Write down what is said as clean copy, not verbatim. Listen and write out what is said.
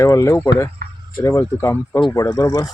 Level લેવું પડે, લેવલથી કામ કરવું પડે, બરાબર.